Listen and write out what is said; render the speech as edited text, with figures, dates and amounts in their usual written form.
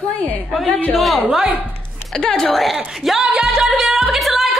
Playing. I got your ass. Like. I got your ass. Y'all, if y'all enjoyed the video, don't forget to like,